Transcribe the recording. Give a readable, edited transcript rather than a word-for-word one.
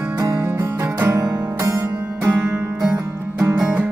(no speech)